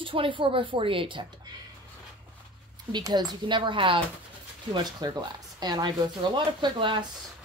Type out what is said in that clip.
24 by 48 Tekta, because you can never have too much clear glass. And I go through a lot of clear glass.